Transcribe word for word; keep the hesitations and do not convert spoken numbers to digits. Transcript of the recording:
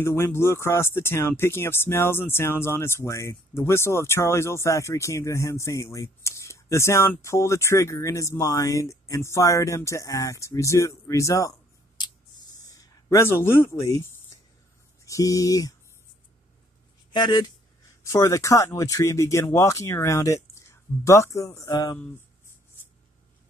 The wind blew across the town, picking up smells and sounds on its way. The whistle of Charlie's olfactory came to him faintly. The sound pulled a trigger in his mind and fired him to act. Resu- result, resolutely, he headed for the cottonwood tree and began walking around it, buckle, um,